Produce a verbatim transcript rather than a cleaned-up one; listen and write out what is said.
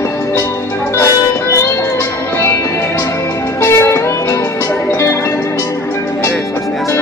Oke, Swastiastu.